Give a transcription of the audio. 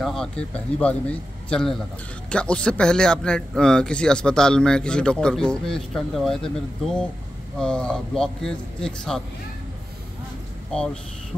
यहाँ आके पहली बारी में ही चलने लगा। क्या उससे पहले आपने किसी अस्पताल में किसी डॉक्टर को में स्टंट डलवाए थे? मेरे दो ब्लॉकेज एक साथ थे और।